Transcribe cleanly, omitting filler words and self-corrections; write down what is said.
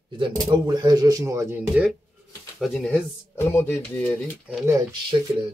إذا أول حاجة شنو غادي ندير؟ غادي نهز الموديل ديالي على هذا الشكل.